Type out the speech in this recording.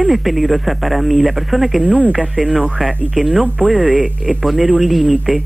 Es peligrosa para mí. La persona que nunca se enoja y que no puede poner un límite.